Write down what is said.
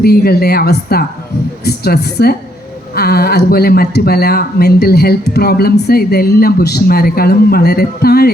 സ്ത്രീകളുടെ അവസ്ഥ, സ്ട്രെസ്സ്, അതുപോലെ മറ്റു പല mental health problems, ഇതെല്ലാം പുരുഷന്മാരെക്കാളും വളരെ താഴെ.